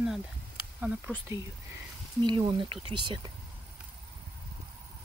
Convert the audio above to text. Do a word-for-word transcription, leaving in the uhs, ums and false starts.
Надо. Она просто ее миллионы тут висят.